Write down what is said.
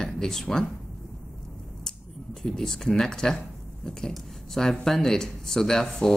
This one to this connector. Okay, so I've bent it, so therefore.